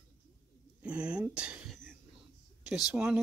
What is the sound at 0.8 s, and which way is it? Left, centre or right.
Speech, centre.